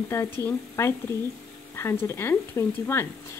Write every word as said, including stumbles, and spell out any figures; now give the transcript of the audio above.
thirteen by three hundred twenty-one.